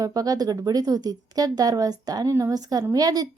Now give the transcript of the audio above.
स्वयंपाकात गडबडीत होती. तितक्यात दार वाजतं आणि नमस्कार, मी आदित्य.